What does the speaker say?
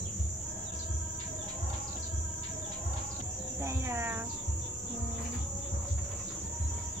Đây là.